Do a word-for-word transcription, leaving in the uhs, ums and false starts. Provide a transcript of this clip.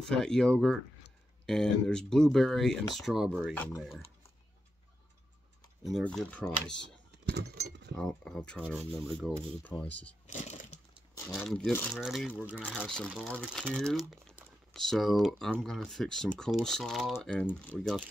Fat yogurt, and there's blueberry and strawberry in there. And they're a good price. I'll, I'll try to remember to go over the prices. I'm getting ready. We're gonna have some barbecue. So I'm gonna fix some coleslaw, and we got